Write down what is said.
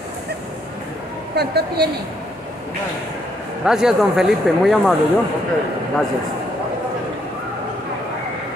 ¿Cuánto tiene? Gracias, don Felipe, muy amable, ¿yo? Gracias.